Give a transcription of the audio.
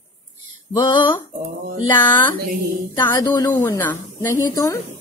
वो ला तअदुलूहुन्ना, नहीं तुम।